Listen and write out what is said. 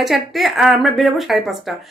4:30, আর আমরা বেরোবো 5:30।